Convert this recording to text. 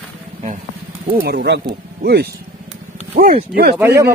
Nah. Maruraku. Wis. Wis, wis, Bapak ya.